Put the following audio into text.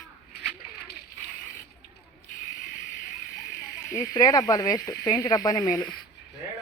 ఈ స్ప్రే డబ్బాలు waste, paint డబ్బానే మేలు.